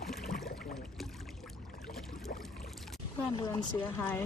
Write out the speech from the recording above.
บ้านเรือนเสียหาย